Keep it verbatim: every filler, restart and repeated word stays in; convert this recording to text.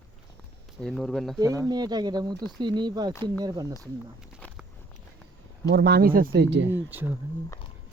এই নড়বেন না। এই মেয়েটাকে মু তো চিনি বা চিনির পার না না। মোর মামি চাচ্ছে এইটা।